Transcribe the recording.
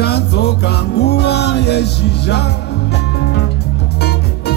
Tadzoka nguva yezhizha.